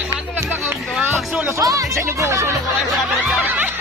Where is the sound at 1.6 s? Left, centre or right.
Right.